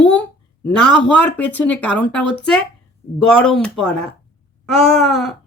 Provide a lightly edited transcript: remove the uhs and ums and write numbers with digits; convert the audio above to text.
ঘুম না হওয়ার পেছনে কারণটা হচ্ছে গরম পড়া।